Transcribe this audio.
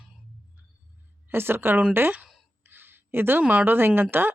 ಹೆಸರು ಕಾಳು ಉಂಡೆ ಇದು ಮಾಡೋದು ಹೆಂಗಂತ.